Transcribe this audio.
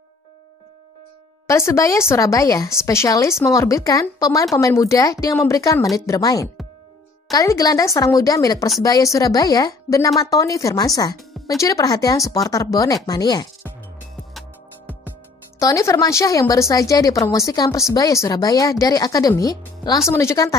Persebaya Surabaya spesialis mengorbitkan pemain-pemain muda dengan memberikan menit bermain. Kali ini gelandang serang muda milik Persebaya Surabaya bernama Toni Firmansyah mencuri perhatian supporter Bonek Mania. Toni Firmansyah yang baru saja dipromosikan Persebaya Surabaya dari akademi langsung menunjukkan